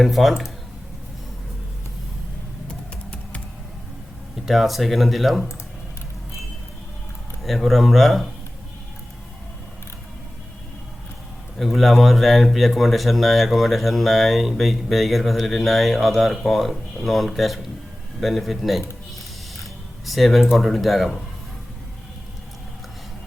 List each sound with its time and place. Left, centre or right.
0.0 s speech: centre
2.6 s typing: left
4.4 s speech: centre
7.4 s speech: centre
11.5 s speech: centre